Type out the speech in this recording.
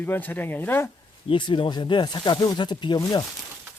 일반 차량이 아니라 EXV 넘어오셨는데 잠깐 앞에부터 살짝 비교하면요.